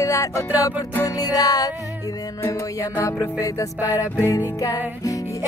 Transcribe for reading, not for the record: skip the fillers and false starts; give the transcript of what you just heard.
Dar otra oportunidad y de nuevo llama a profetas para predicar. Y